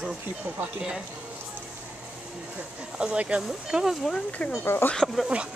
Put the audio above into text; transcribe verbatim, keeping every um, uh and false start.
Little people walking Yeah. I was like, and this goes one camera.